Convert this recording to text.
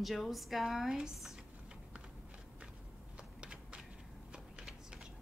Angels, guys.